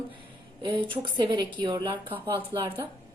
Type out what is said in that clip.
Çok severek yiyorlar kahvaltılarda.